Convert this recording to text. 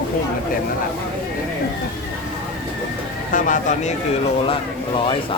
พุ่งกันเต็มแล้วล่ะ ถ้ามาตอนนี้คือโลละ100